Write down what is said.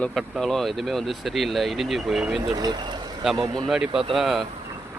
கட்டினாலும் எதுவுமே வந்து சரியில்லை, இடிஞ்சு போய் விழுந்துடுது. நம்ம முன்னாடி பார்த்தோன்னா.